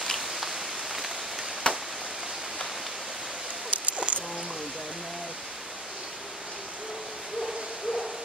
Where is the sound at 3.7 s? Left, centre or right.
Right.